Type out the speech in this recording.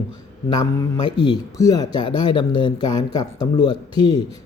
นำมาอีกเพื่อจะได้ดำเนินการกับตำรวจที่